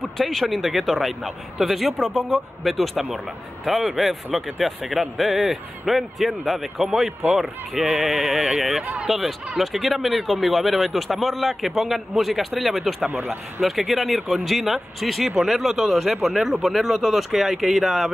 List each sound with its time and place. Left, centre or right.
0.2 s a man's voice: centre
8.0 s a man's voice: centre
13.1 s speech: right
13.6 s a man's voice: centre